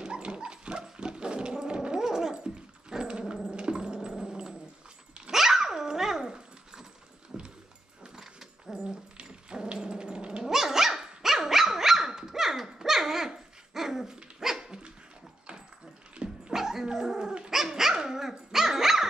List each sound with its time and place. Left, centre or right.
0.0 s dog: right
3.4 s a sound: right
4.2 s dog: centre
8.7 s dog: right
10.4 s dog: centre
16.2 s dog: right
16.5 s dog: centre